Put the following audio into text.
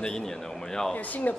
的一年呢，我们要有新的。